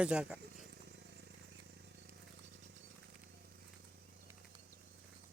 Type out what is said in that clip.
ಜಾಗ.